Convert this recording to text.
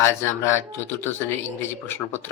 আজ আমরা চতুর্থ শ্রেণীর ইংরেজি প্রশ্নপত্র।